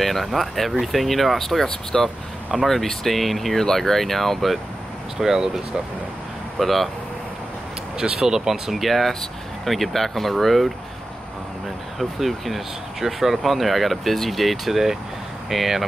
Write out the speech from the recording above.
Savannah. Not everything, you know, I still got some stuff. I'm not gonna be staying here like right now, but I still got a little bit of stuff in there. But just filled up on some gas, gonna get back on the road, and hopefully we can just drift right up on there. I got a busy day today, and I'm